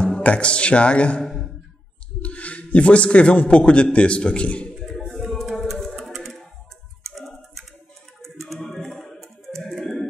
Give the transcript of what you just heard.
Text area. E vou escrever um pouco de texto aqui.